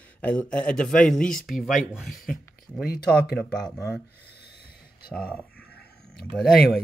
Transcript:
At the very least, be right wing. What are you talking about, man? So, but anyway.